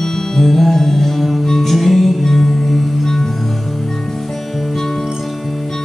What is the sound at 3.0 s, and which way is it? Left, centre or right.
Music, centre.